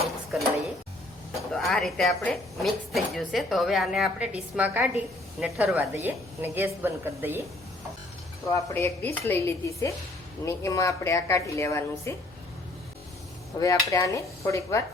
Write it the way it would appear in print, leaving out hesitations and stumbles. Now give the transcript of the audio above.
Mix કરી લઈએ. તો આ રીતે આપણે મિક્સ થઈ ગયું છે. તો હવે આને આપણે ડીશમાં કાઢી ને ઠરવા દઈએ અને ગેસ બંધ કરી દઈએ. તો આપણે એક ડીશ લઈ લીધી છે ને એમાં આપણે આ કાઢી લેવાનું છે. હવે આપણે આને થોડીક વાર.